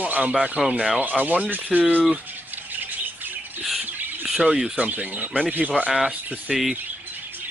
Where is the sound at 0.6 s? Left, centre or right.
Centre.